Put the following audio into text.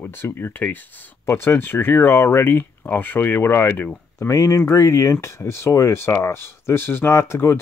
Would suit your tastes. But since you're here already, I'll show you what I do. The main ingredient is soy sauce. This is not the good